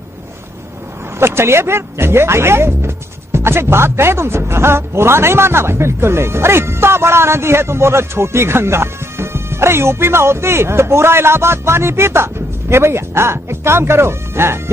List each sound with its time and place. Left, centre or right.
1.2 s speech: right